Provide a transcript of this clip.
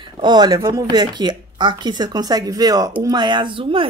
Olha, vamos ver aqui. Aqui você consegue ver, ó, uma é azul marinho.